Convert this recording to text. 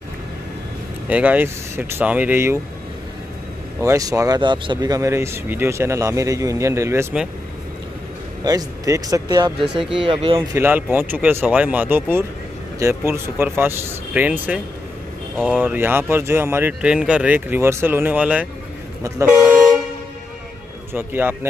Hey guys, it's Aamir AU। तो guys स्वागत है आप सभी का मेरे इस video channel Aamir AU Indian Railways में। गाइस देख सकते हैं आप, जैसे कि अभी हम फ़िलहाल पहुंच चुके हैं सवाई माधोपुर जयपुर सुपरफास्ट ट्रेन से, और यहाँ पर जो है हमारी ट्रेन का रेक रिवर्सल होने वाला है। मतलब जो कि आपने।